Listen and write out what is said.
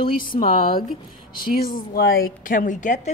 Really smug. She's like, can we get this?